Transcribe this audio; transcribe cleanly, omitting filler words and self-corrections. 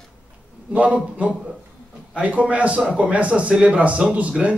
Aí começa a celebração dos grandes.